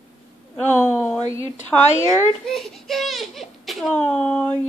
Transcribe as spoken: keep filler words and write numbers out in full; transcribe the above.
Oh, are you tired? Oh,